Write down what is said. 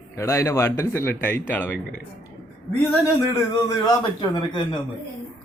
എടാ, അതിന്റെ ബട്ടൺസ് എല്ലാം ടൈറ്റ് ആണ് ഭയങ്കര. നീ തന്നെ ഒന്ന് ഇട്, ഇതൊന്ന് ഇടാൻ പറ്റുമോ നിനക്ക് തന്നെ ഒന്ന്?